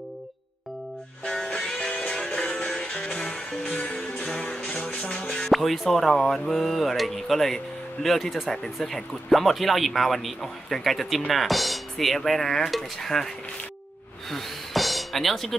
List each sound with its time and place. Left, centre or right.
1.2 s music: centre
5.5 s speech: centre
14.3 s a sound: centre